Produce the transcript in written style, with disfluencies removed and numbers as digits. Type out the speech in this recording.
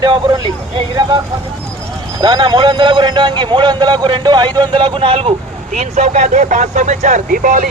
Offer only. రానా 300కు 2 అంగి, 300కు 2, 500కు 4, 300 का 2, 500 में 4. దీపావళి.